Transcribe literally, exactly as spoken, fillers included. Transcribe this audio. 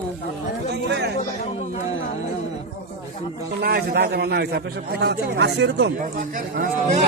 না হয়েছে, না হয়েছে, আপনার সাথে আছে এরকম।